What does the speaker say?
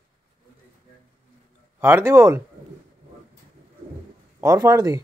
फाड़ दी बोल और फाड़ दी।